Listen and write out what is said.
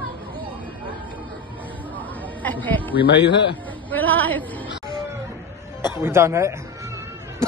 Epic. We made it. We're alive. We done it.